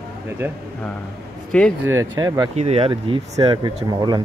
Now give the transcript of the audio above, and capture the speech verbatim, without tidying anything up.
अच्छा। हाँ, स्टेज अच्छा है, बाकी तो यार अजीब सा कुछ माहौल।